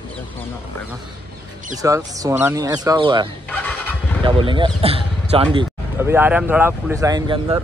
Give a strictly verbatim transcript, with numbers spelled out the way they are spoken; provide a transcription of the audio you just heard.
सोना देखो, इसका सोना नहीं है, इसका वो है क्या बोलेंगे, चांदी। अभी जा रहे हैं हम थोड़ा पुलिस लाइन के अंदर।